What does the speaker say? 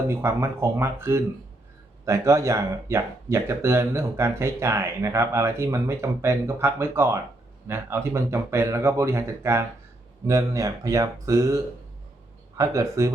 มีความมั่นคงมากขึ้น แต่ก็อยากจะเตือนเรื่องของการใช้จ่ายนะครับ อะไรที่มันไม่จำเป็นก็พักไว้ก่อนนะเอาที่มันจำเป็นแล้วก็บริหารจัดการ เงินเนี่ยพยายามซื้อ ถ้าเกิดซื้อ